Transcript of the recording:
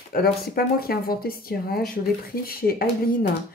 Alors, c'est pas moi qui ai inventé ce tirage, je l'ai pris chez Eileen.